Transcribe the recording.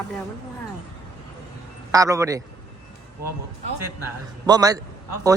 เดี๋ยวมันผู้ให้ อาบแล้วบ่นี่ บ่หมดเซ็ตหนา บ่หมาย โอ้